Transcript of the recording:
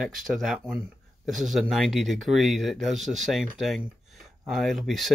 Next to that one, this is a 90 degree that does the same thing. It'll be sitting.